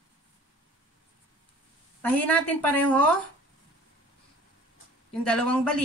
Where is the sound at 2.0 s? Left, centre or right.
Centre.